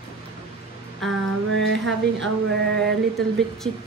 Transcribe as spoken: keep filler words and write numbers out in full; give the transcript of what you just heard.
Uh, we're having our little bit chit.